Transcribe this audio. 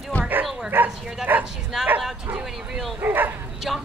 Do our heel work this year. That means she's not allowed to do any real jump.